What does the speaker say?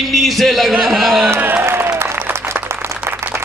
से लग रहा है।